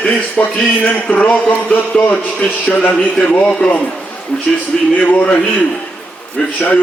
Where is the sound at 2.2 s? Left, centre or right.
Left.